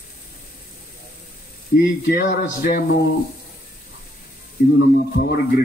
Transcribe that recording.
ಈ KRS dam ಇದು ನಮ್ಮ ಪವರ್ ಗ್ರಿಡ್.